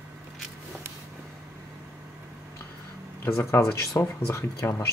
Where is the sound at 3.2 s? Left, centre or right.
Left.